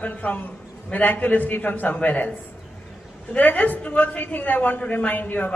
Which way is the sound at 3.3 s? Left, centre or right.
Left.